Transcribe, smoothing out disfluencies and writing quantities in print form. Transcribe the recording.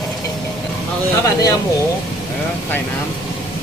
เอาเลย ข้าวผัดต้มยำหมู เออไข่น้ำ